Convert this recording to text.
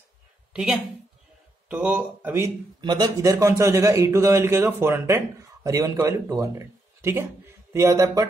ठीक है। तो अभी मतलब इधर कौन सा हो जाएगा, E2 का वैल्यू क्या होगा 400 और E1 का वैल्यू 200, ठीक है। तो ये आता है आपका।